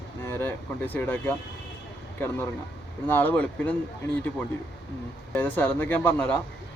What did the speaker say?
നേരെ കൊണ്ടുപോയി സൈഡാക്കുക, കിടന്നുറങ്ങുക. പിന്നെ നാളെ വെളുപ്പിന് എണീറ്റ് പോകേണ്ടി വരും. ഏത് സ്ഥലം എന്നൊക്കെ ഞാൻ പറഞ്ഞുതരാം.